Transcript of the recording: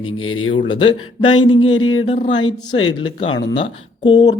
Dining area ഉള്ളത്. Dining ഏരിയയുടെ right സൈഡിൽ കാണുന്ന കോർണർ.